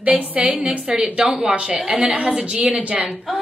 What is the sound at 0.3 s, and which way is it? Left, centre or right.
Speech, right.